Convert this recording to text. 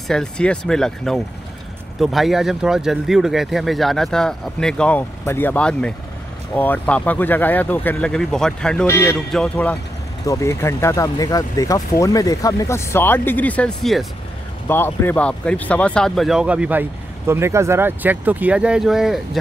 Celsius में लखनऊ। तो भाई आज हम थोड़ा जल्दी उठ गए थे, हमें जाना था अपने गांव मलियाबाद में, और पापा को जगाया तो वो कहने लगे अभी बहुत ठंड हो रही है, रुक जाओ थोड़ा। तो अब 1 घंटा था, हमने कहा देखा फ़ोन में देखा, हमने कहा 60 डिग्री सेल्सियस, बाप रे बाप, करीब 7:15 बजा होगा अभी भाई। तो हमने कहा ज़रा चेक तो किया जाए जो है।